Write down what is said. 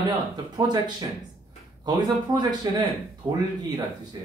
The projections. 거기서 projection은 돌기란 뜻이에요.